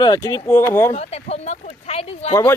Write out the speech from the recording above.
กินอีปูครับผม แต่ผมมาขุดใช้ดึง ข่อยบ่